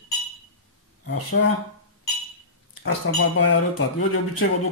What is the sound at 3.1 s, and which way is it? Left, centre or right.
Speech, left.